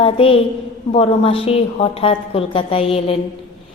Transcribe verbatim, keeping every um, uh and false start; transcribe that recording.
বাদেই বড় মাসি হঠাৎ কলকাতায় এলেন।